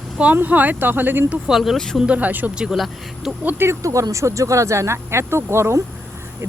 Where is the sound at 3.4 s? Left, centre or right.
Right.